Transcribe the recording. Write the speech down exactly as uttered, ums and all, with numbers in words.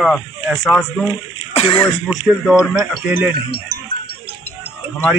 एहसास दूं कि वो इस मुश्किल दौर में अकेले नहीं हैं। हमारी।